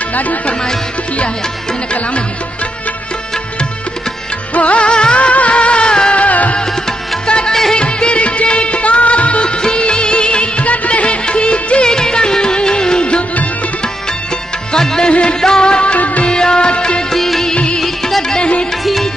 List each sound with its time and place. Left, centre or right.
0.1 s music: left
4.6 s music: left
6.1 s music: left
7.2 s music: left
14.7 s music: centre; by 16.3 s left
16.3 s music: left
17.1 s music: centre
18.3 s music: left